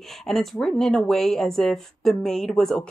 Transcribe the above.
And it's written in a way as if the maid was okay.